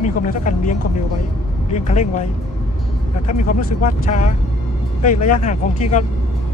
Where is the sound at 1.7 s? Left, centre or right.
Centre.